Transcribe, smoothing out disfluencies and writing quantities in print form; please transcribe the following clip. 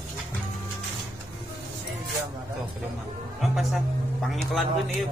Sok, mah. Urang pasang pangnyeklankeun ieu.